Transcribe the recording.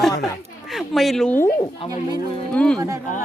ไม่รู้ เอาไม่รู้ อืม